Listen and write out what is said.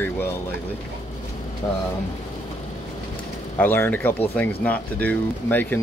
Well lately. I learned a couple of things not to do making.